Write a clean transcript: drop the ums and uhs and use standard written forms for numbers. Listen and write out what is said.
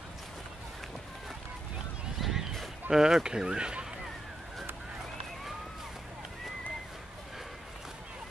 Okay.